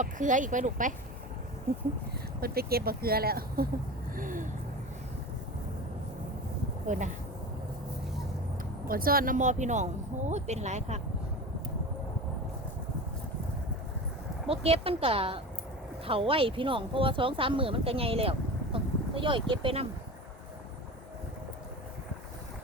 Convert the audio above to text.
บักเขืออีกไปลูกไป เพิ่นไปเก็บบักเขือแล้ว เพิ่นน่ะ อ่อนซ้อนน้ำมอพี่น้องโอ้ยเป็นหลายคัก บ่เก็บมันก็ เถาไว้พี่น้องเพราะว่า2-3 มื้อมันก็ใหญ่แล้วต้องทยอยเก็บไปนำ